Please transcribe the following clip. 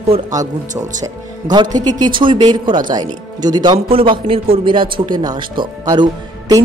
আগুন চলছে। ঘর থেকে কিছুই বের করা যায়নি। যদি দমকল বাহিনীর কর্মীরা ছুটে না আসতো আরও 3